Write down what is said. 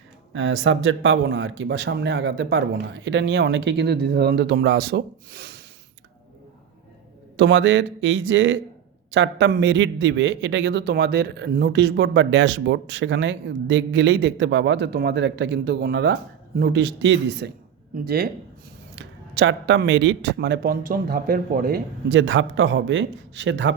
Subject পাবো না আর কি, বা সামনে আগাতে পারবো না। এটা নিয়ে অনেকেই কিন্তু দ্বিধাদ্বন্দ্বে তোমরা আসো। তোমাদের এই যে চারটা মেরিট দিবে, এটা কিন্তু তোমাদের নোটিশ বোর্ড বা ড্যাশবোর্ড, সেখানে গেলেই দেখতে পাবা যে তোমাদের একটা কিন্তু ওনারা নোটিশ দিয়ে দিছে যে চারটা মেরিট, মানে পঞ্চম ধাপের পরে যে ধাপটা হবে সে ধাপ।